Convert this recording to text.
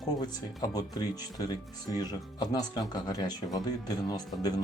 Шовковиці або 3-4 свіжих, одна склянка гарячої води 90-90.